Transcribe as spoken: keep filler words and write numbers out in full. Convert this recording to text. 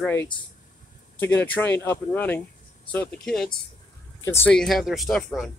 Rates to get a train up and running so that the kids can see have their stuff run.